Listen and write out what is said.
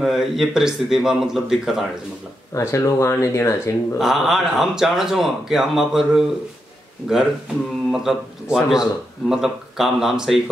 ये परिस्थिति में मतलब दिक्कत आने मतलब। अच्छा, लोग आने देना छिन। हाँ, हम चाहना छौं कि हम अपर घर मतलब वापस मतलब काम धाम सही।